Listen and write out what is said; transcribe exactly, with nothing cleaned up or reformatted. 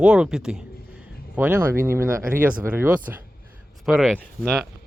Гору піти. Поняв? Він именно резво рвётся вперед на.